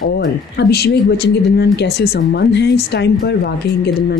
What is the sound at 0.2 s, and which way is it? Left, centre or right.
Speech, left.